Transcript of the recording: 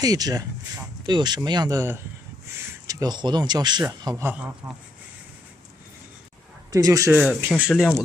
配置都有什么样的这个活动教室，好不好？好好。这就是平时练武。